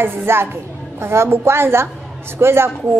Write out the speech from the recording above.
Zake, kwa sababu kwanza sikuweza.